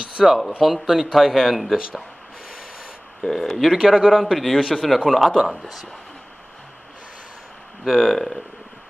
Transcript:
実は本当に大変でした。ゆるキャラグランプリで優勝するのはこの後なんですよ。で、